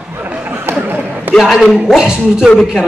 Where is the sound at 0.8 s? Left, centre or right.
Right.